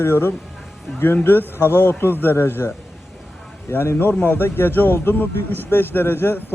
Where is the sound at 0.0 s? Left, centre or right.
Left.